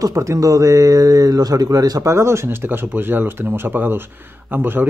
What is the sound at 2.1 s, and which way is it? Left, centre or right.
Speech, right.